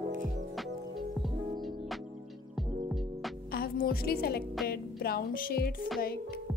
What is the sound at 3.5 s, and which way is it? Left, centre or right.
A woman's voice, left.